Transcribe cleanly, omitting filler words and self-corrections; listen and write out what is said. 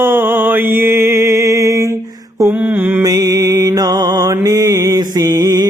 உம்மை நான் நேசிப்பேன்.